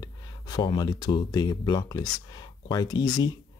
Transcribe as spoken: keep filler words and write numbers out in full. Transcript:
formally to the block list. Quite easy.